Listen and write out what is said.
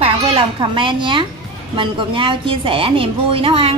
Bạn vui lòng comment nhé. Mình cùng nhau chia sẻ niềm vui nấu ăn.